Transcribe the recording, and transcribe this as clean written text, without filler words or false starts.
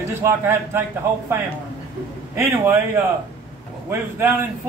Just like I had to take the whole family. Anyway, we was down in